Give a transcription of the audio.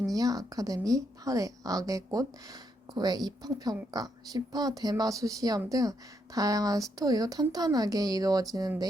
아카데미, 8회 악의 꽃, 9회 입학평가, 10화 대마수 시험 등 다양한 스토리로 탄탄하게 이루어지는데요.